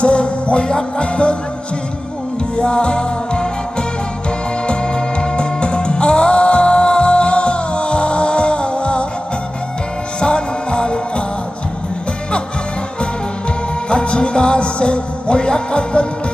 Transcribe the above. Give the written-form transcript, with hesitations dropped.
보약 같은 친구야. 아, 사는 날까지 같이 가세 보약 같은.